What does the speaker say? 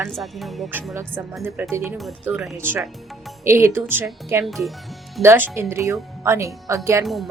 સાથેનો મોક્ષમૂલક સંબંધ પ્રતિદિન વધતો રહે છે. એ હેતુ છે, કેમ કે 10 ઇન્દ્રિયો અને 11મું.